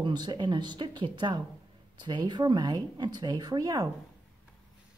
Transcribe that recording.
Bonzen en een stukje touw. Twee voor mij en twee voor jou.